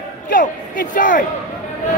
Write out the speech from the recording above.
Go! Inside!